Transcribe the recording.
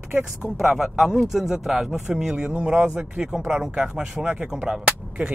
Porquê é que se comprava, há muitos anos atrás, uma família numerosa queria comprar um carro mais familiar, o que é que comprava? Carrinho.